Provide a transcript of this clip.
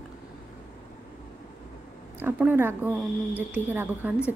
ଆପଣ ରାଗ ଯେତିକି ରାଗ ଖାଆନ୍ତି।